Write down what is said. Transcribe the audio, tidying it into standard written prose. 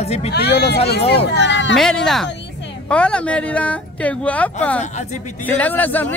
Al Cipitillo lo saludó. Mérida. Hola, Mérida. Qué guapa. Al Cipitillo. Si le hago una sonrisa.